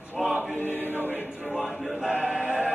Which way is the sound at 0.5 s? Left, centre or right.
Left.